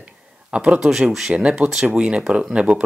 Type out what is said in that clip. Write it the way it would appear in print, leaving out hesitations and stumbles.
A protože už je nepotřebují nebo.